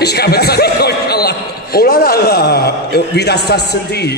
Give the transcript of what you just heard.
Scapezzate 'e cosce là. Oh là là là, vi da sta a sentire.